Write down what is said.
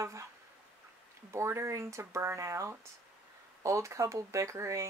Bordering to burnout, old couple bickering.